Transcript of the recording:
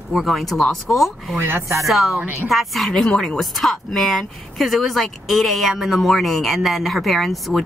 were going to law school. Boy, that Saturday morning. That Saturday morning was tough, man, because it was like 8 a.m. in the morning, and then her parents would